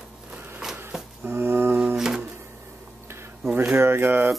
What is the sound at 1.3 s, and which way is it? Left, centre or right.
Music, right.